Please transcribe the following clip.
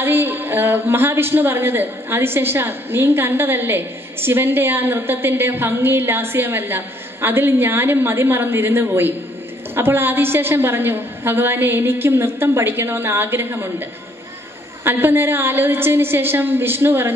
മഹാവിഷ്ണു പറഞ്ഞത്, ആദിശേഷ, നീ കണ്ടതല്ലേ ശിവന്റെ ആ നൃത്തത്തിന്റെ ഭംഗി ലാസ്യമല്ല, അതിൽ ഞാനും മതിമറന്നിരുന്നു പോയി. അപ്പോൾ ആദിശേഷൻ പറഞ്ഞു, ഭഗവാനെ, എനിക്കും നൃത്തം പഠിക്കണമെന്ന് ആഗ്രഹമുണ്ട്. അല്പനേരം ആലോചിച്ചതിന് ശേഷം വിഷ്ണു പറഞ്ഞു,